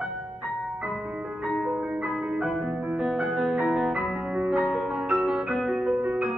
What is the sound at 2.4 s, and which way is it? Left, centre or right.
Music, centre.